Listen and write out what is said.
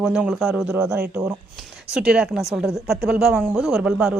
வந்து உங்களுக்கு 60 ரூபா தான் ரேட்டு வரும். சுட்டி ரேக் நான் சொல்கிறது. 10 பல்பாக வாங்கும்போது ஒரு பல்பு 60.